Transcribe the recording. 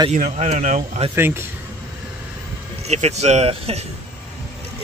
You know, I don't know. I think if it's a...